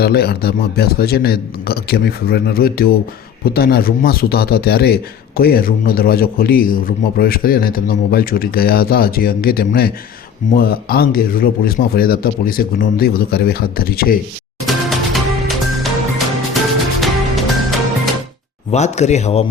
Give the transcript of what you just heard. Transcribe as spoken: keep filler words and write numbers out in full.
અડધામાં અભ્યાસ કરે છે અને અગિયારમી ફેબ્રુઆરીના રોજ તેઓ પોતાના રૂમમાં સૂતા હતા ત્યારે કોઈએ રૂમનો દરવાજો ખોલી રૂમમાં પ્રવેશ કરી અને તેમનો મોબાઈલ ચોરી ગયા હતા. જે અંગે તેમણે મ- આ અંગે રૂરલ પોલીસમાં ફરિયાદ આપતા પોલીસે ગુનો નોંધી વધુ કાર્યવાહી હાથ ધરી છે. વાત કરીએ હવામાન.